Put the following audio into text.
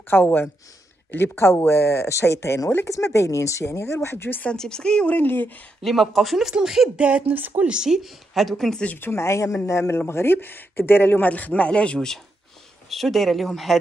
بقاو شيطين، ولكن ما باينينش، يعني غير واحد 2 سنتيم صغيورين اللي ما بقاوش. نفس المخدات، نفس كل شيء. هادو كنت جبتهم معايا من المغرب، كنت دايرة لهم هاد الخدمة على جوج. شو دايرة لهم.